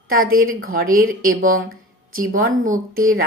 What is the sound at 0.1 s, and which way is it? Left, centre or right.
Speech, right.